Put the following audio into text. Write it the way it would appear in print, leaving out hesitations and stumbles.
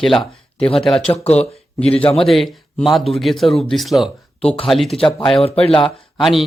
केला. तेव्हा त्याला चक्क गिरिजामध्ये मा दुर्गेचं रूप दिसलं. तो खाली तिच्या पायावर पडला आणि.